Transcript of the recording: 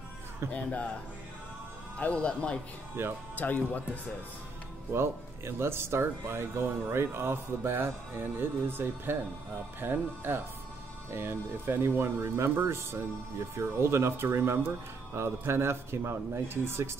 And I will let Mike tell you what this is. Well, and let's start by going right off the bat, and it is a pen, a Pen F. And if anyone remembers, and if you're old enough to remember, the Pen F came out in 1960.